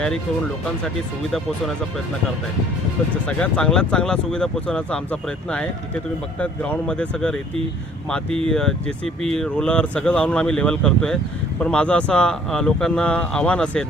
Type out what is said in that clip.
तयारी करून लोकांसाठी सुविधा पोहोचवण्याचा प्रयत्न करत आहे. तर सगळ्यात चांगल्यात चांगला सुविधा पोहोचवण्याचा आमचा प्रयत्न आहे. इथे तुम्ही बघतायत, ग्राउंडमध्ये सगळं रेती, माती, JCB, roller सगळं आणून आम्ही लेवल करतो आहे. पण माझं असा लोकांना आव्हान असेल.